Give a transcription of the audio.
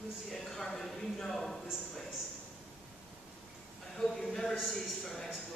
Lucy and Carmen, you know this place. I hope you never cease from exploration.